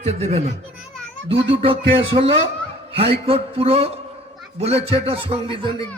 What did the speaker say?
দেবে না। দুটো কেস হলো, হাইকোর্ট পুরো বলেছে এটা সাংবিধানিক।